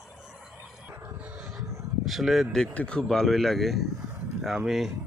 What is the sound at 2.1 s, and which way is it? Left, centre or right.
Speech, centre.